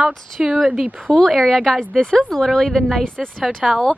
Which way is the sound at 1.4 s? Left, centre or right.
Centre.